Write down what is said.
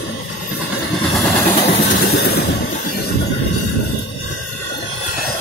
(no speech)